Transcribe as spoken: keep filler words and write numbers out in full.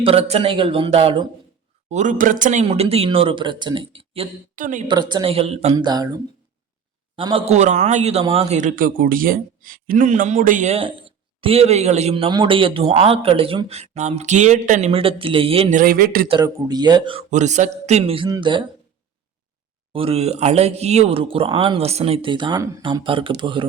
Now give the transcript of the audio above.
பிரச்சனைகள் வந்தாலும், ஒரு பிரச்சனை முடிந்து இன்னொரு பிரச்சனை, எத்தனை பிரச்சனைகள் வந்தாலும் நமக்கு ஒரு ஆயுதமாக இருக்கக்கூடிய, இன்னும் நம்முடைய தேவைகளையும் நம்முடைய துஆக்களையும் நாம் கேட்ட நிமிடத்திலேயே நிறைவேற்றி தரக்கூடிய ஒரு சக்தி மிகுந்த ஒரு அழகிய ஒரு குர்ஆன் வசனத்தை தான் நாம் பார்க்க போகிறோம்.